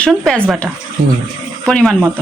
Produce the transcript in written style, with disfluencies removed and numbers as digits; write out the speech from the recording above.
রসুন পেঁয়াজ বাটা পরিমাণ মতো।